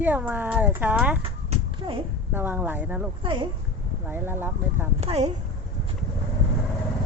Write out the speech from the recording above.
ที่ยวมาเหรอคะ ระวังไหลนะลูก ไหลแล้วรับไม่ทัน